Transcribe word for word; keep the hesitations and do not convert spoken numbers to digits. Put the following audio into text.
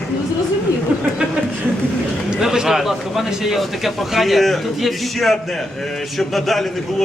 Ну, зрозуміло. Вибачте, будь ласка, у мене ще є таке прохання. Тут є І, і ще одне, е, щоб надалі не було.